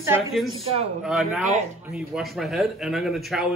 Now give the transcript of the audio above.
Seconds to go. Now, let me wash my head, and I'm going to challenge.